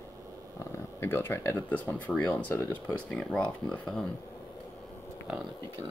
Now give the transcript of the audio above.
I don't know. Maybe I'll try and edit this one for real instead of just posting it raw from the phone. I don't know if you can.